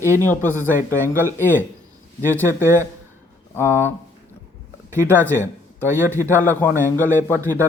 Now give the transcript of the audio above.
એની opposite side. તો angle એ જે છે તે થીટા છે, તો અહીંયા થીટા લખવાનું. એંગલ એ પર થીટા.